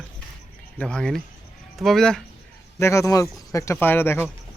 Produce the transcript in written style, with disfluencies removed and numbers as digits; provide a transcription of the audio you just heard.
এটা ভাঙেনি। তো বাবিদা দেখাও তোমার একটা পায়রা দেখাও।